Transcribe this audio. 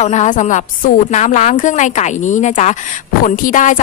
นะคะสำหรับสูตรน้ำล้างเครื่องในไก่นี้นะจ๊ะผลที่ได้จะ